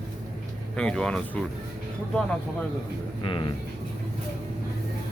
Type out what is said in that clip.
형이 좋아하는 술. 술도 하나 사가야 되는데.